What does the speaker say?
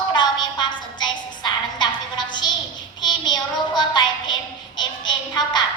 เรามีความสนใจศึกษาลำดับฟิโบนัชชีที่มีรูปทั่วไปเป็น Fn เท่ากับ